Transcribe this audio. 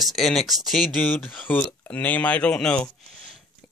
This NXT dude, whose name I don't know.